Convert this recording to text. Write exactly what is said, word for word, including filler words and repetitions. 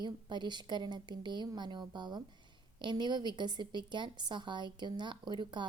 പരിഷ്കരണത്തിന്റെയും മനോഭാവം എന്നിവ വികസിപ്പിക്കാൻ സഹായിക്കുന്ന ഒരു.